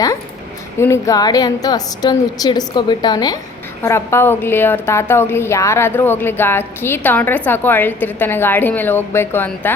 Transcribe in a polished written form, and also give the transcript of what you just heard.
ಇವನಿಗೆ ಗಾಡಿ ಅಂತೂ ಅಷ್ಟೊಂದು ಹುಚ್ಚಿಡಿಸ್ಕೊಬಿಟ್ಟವನೆ. ಅವ್ರ ಅಪ್ಪ ಹೋಗಲಿ, ಅವ್ರ ತಾತ ಹೋಗಲಿ, ಯಾರಾದರೂ ಹೋಗಲಿ, ಕೀ ತಗೊಂಡ್ರೆ ಸಾಕು ಅಳ್ತಿರ್ತಾನೆ ಗಾಡಿ ಮೇಲೆ ಹೋಗಬೇಕು ಅಂತ.